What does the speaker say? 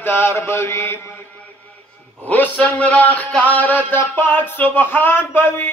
دار بوي، حسن راخکار د پاک سبحان بوي.